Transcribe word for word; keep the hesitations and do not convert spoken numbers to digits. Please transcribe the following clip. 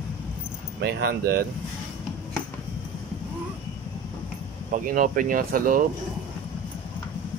May handle. Pag inopen nyo sa loob,